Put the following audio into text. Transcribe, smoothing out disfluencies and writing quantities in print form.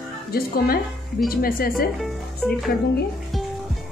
जिसको मैं बीच में से ऐसे स्लिट कर दूंगी।